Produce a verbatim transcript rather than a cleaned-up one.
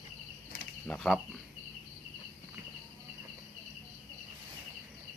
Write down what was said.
นะครับ